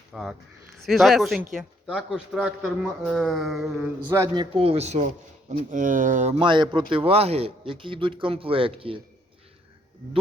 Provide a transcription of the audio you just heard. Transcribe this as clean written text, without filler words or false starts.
Так. Свіжесенькі. Також трактор заднє колесо має противаги, які йдуть в комплекті.